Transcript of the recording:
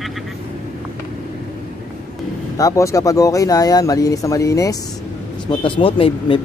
Tapos kapag okay na yan, malinis na malinis, smooth na smooth, may